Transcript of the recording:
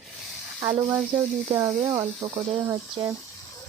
আলু ভাজতেও দিতে হবে অল্প করে হচ্ছে।